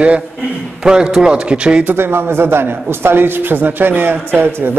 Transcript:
Projekt ulotki, czyli tutaj mamy zadania. Ustalić przeznaczenie, cel,